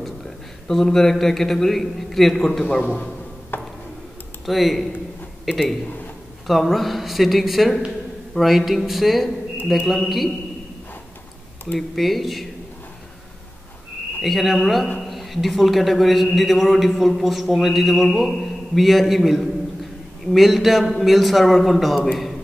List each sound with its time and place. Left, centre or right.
0.7 s a man's voice: centre
3.5 s a sound: left
4.5 s a man's voice: centre
11.9 s a man's voice: centre
14.2 s a man's voice: centre